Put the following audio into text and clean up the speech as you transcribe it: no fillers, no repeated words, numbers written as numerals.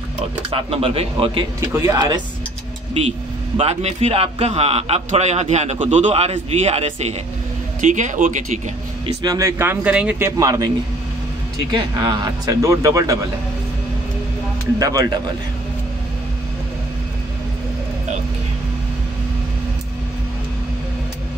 Okay 7 number पे, okay ठीक हो गया RSB। बाद में फिर आपका, हाँ अब थोड़ा यहाँ ध्यान रखो, दो दो RSB है, RSA है, ठीक है, ओके ठीक है। इसमें हम लोग एक काम करेंगे, टेप मार देंगे, ठीक है। हाँ अच्छा, दो डबल डबल है, डबल डबल है, ओके।